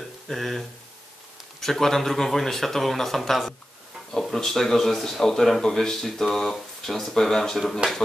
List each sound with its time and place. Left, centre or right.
0.3 s speech: centre
7.8 s speech: right